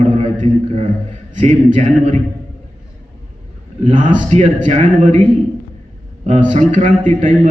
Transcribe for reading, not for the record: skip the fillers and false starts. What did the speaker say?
ಮಾಡಿದ್ರು. I think same January, last year January Sankranti time.